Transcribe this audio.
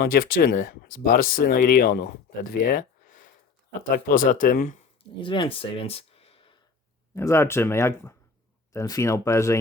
Dziewczyny z Barsy, no i Lyonu. Te dwie. A tak poza tym nic więcej, więc zobaczymy, jak ten finał PSG.